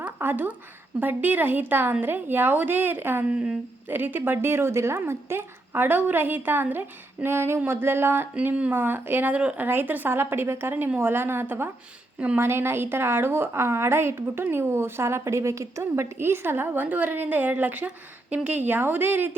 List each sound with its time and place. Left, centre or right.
0.2 s a woman's voice: right
3.2 s a woman's voice: centre
3.8 s a woman's voice: right
9.3 s speech: right
9.6 s a woman's voice: right